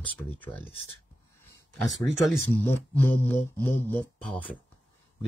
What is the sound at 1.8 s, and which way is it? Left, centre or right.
Speech, centre.